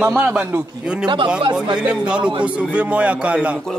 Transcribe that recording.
Mama na bandoki. Yo nde moto alokoso ve mo ya kala.